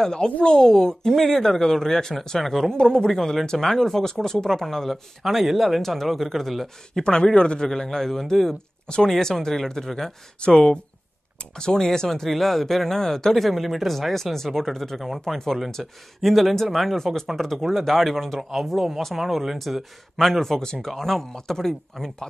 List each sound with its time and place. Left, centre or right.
0.0 s speech: centre
2.7 s speech: centre
7.0 s speech: centre
10.4 s speech: centre